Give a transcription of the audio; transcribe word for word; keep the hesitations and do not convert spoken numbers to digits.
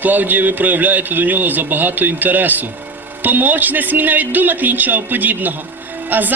Клавдія, ви проявляєте до нього забагато інтересу. Помовч, не смій навіть думати нічого подібного. А